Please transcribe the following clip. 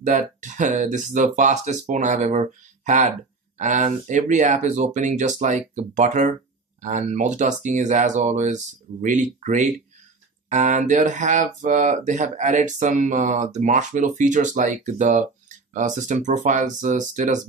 That this is the fastest phone I've ever had, and every app is opening just like butter, and multitasking is, as always, really great. And they have added some the Marshmallow features like the system profiles, status.